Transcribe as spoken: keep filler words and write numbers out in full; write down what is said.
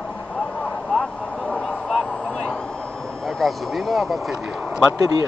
É a gasolina ou a bateria? Bateria.